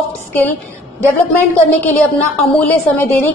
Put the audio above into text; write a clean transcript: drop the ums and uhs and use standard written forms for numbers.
Skill development करने के लिए अपना अमूल्य समय देने।